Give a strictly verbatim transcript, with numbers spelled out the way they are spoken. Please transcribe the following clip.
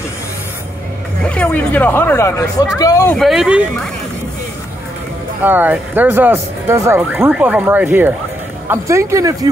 Why can't we even get a hundred on this? Let's go, baby. All right, there's a, there's a group of them right here. I'm thinking if you